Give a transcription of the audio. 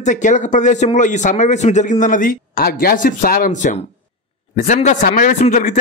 కీలక ప్రదేశంలో ఈ సమావేశం జరిగిందన్నది ఆ గ్యాసిప్ సారాంశం. నిజంగా సమావేశం జరిగితే